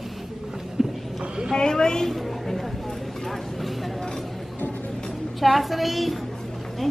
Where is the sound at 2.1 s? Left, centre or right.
Centre.